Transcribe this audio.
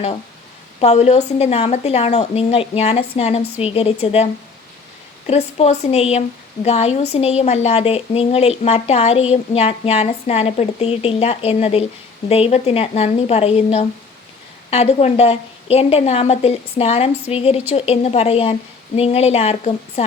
പൗലോസിന്റെ നാമത്തിലാണോ നിങ്ങൾ ജ്ഞാനസ്നാനം സ്വീകരിച്ചത്? ക്രിസ്പോസിനെയും ഗായൂസിനെയുമല്ലാതെ നിങ്ങളിൽ മറ്റാരെയും ഞാൻ ജ്ഞാനസ്നാനപ്പെടുത്തിയിട്ടില്ല എന്നതിൽ ദൈവത്തിന് നന്ദി പറയുന്നു. അതുകൊണ്ട് എന്റെ നാമത്തിൽ സ്നാനം സ്വീകരിച്ചു എന്ന് പറയാൻ നിങ്ങളിലാർക്കും.